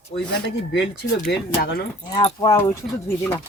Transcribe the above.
ওই প্যান্টটা কি বেল্ট ছিল? বেল্ট লাগানো? হ্যাঁ, পড়া ওই শুধু ধুয়ে দিলাম।